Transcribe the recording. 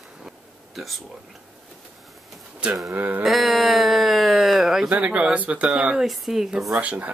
This one. But then it goes with the Russian hat.